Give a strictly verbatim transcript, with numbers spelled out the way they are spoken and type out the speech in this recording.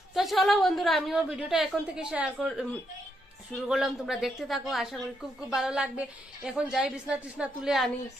তো চলো বন্ধুরা, আমিও ভিডিওটা এখন থেকে শেয়ার কর শুরু করলাম, তোমরা দেখতে থাকো, আশা করি খুব খুব ভালো লাগবে। এখন যাই বিছনা টিছনা তুলে আনি।